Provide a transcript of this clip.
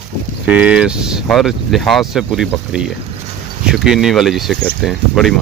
Face her लिहाज से पूरी बकरी है, शौकीनी वाले जिसे कहते हैं, बड़ी।